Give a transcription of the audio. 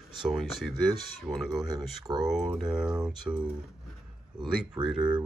So when you see this, you want to go ahead and scroll down to Leapreader,